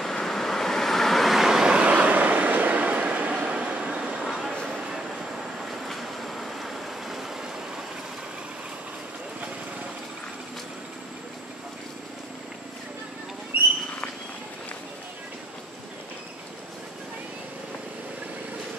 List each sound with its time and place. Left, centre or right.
0.0 s vehicle: centre
1.6 s vehicle: right
1.9 s vehicle: right
4.2 s a sound: centre
4.6 s train: centre
5.9 s train: centre
13.5 s a sound: right